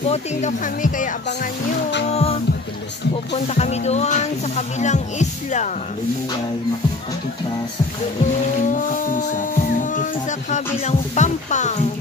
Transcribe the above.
Boating daw kami, kaya abangan nyo. Pupunta kami doon sa kabilang isla. Doon sa kabilang pampang.